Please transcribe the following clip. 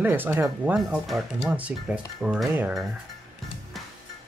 List, I have one alt art and one secret rare.